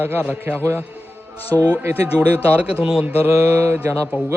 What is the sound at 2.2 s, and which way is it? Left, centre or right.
Speech, right.